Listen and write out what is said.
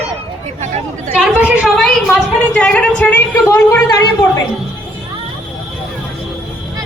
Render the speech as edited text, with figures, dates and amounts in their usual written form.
চারপাশে সবাই মাঝখানের জায়গাটা ছেড়ে একটু গোল করে দাঁড়িয়ে পড়বেন।